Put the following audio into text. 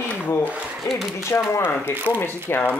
E vi diciamo anche come si chiama.